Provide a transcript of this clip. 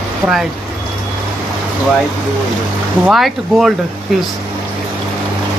Price? White gold. White gold piece.